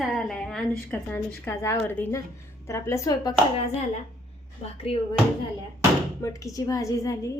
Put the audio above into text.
आलाय अनुष्काचा. अनुष्काचा आवडली ना. तर आपला स्वयंपाक सगळा झाला, भाकरी वगैरे झाल्या, मटकीची भाजी झाली.